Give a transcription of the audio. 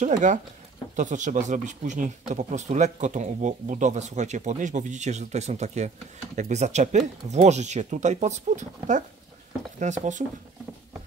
Przylega. To, co trzeba zrobić później, to po prostu lekko tą budowę, słuchajcie, podnieść, bo widzicie, że tutaj są takie jakby zaczepy. Włożyć je tutaj pod spód, tak? W ten sposób.